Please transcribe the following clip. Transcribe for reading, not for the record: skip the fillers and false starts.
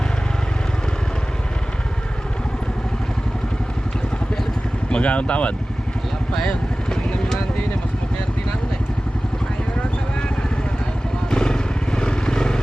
Magkano tawad? Wala pa yun. Tingnan natin eh, mas maberde na ako eh. Ayaw raw tawaran. Ayaw tawaran.